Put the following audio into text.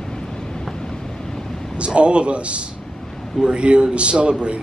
As all of us who are here to celebrate.